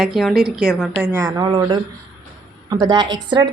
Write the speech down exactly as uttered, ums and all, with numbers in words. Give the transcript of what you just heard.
കളിയാക്കിക്കൊണ്ടിരിക്കുകയായിരുന്നു കേട്ടോ ഞാനോളോട്. അപ്പോൾ ഇതാ എക്സ്റേ.